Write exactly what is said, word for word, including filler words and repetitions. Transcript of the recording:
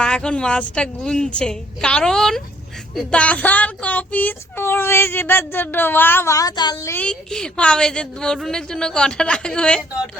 এখন মাছটা গুনছে, কারণ দাদার কপিস পড়বে সেটার জন্য। মা মাছ আনলেই ভাবে যে বরুণের জন্য কটা রাখবে।